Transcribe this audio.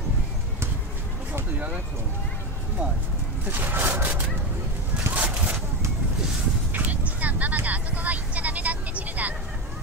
ルッチさん、ママがあそこは行っちゃダメだってチルだ。